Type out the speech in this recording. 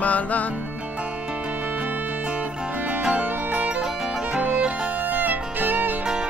Mal an.